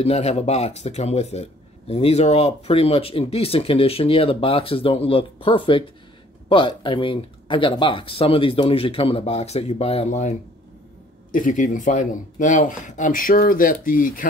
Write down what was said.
Did not have a box to come with it. And these are all pretty much in decent condition. Yeah, the boxes don't look perfect, but I mean, I've got a box. Some of these don't usually come in a box that you buy online, if you can even find them. Now, I'm sure that the